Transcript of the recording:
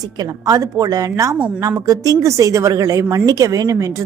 அதுபோல நாமும் நமக்கு தீங்கு செய்தவர்களை மன்னிக்க வேண்டும் என்று.